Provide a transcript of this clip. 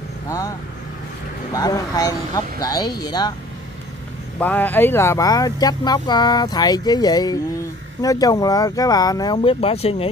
Đó. Thì bà mới than khóc kể vậy đó. Bà ý là bà trách móc thầy chứ gì. Ừ. Nói chung là cái bà này không biết bà suy nghĩ.